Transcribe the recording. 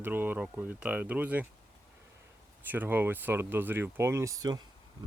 Другого року. Вітаю, друзі! Черговий сорт дозрів повністю.